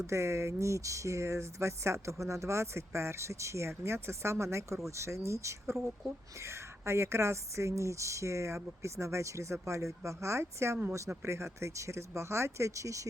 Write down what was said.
Буде ніч з 20 на 21 червня, це сама найкоротша ніч року. А якраз цю ніч або пізно ввечері запалюють багаття, можна пригати через багаття, очищуючи.